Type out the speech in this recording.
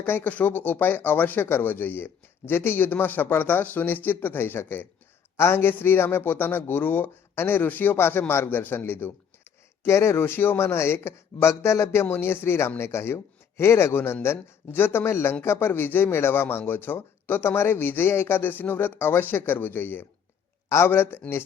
કંઈક શુભ ઉપાય અવશ્ય કરવો જોઈએ, જેથી યુદ્ધમાં સફળતા સુનિશ્ચિત થઈ શકે. આ અંગે શ્રીરામે પોતાના ગુરુઓ અને ઋષિઓ પાસે માર્ગદર્શન લીધું. ત્યારે ઋષિઓમાંના એક બગદાલભ્ય મુનિએ શ્રીરામને કહ્યું, હે રઘુનંદન, જો તમે લંકા પર વિજય મેળવવા માંગો છો તો તમારે વિજયા એકાદશીનું વ્રત અવશ્ય કરવું જોઈએ. આ વ્રત